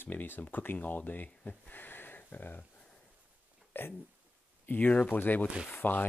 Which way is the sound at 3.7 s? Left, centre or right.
Left.